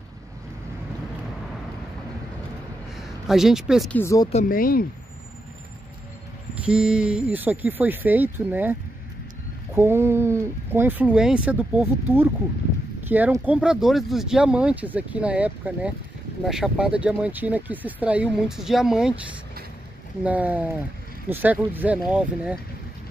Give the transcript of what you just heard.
A gente pesquisou também que isso aqui foi feito, né, com a influência do povo turco, que eram compradores dos diamantes aqui na época, né? Na Chapada Diamantina, que se extraiu muitos diamantes no século XIX, né?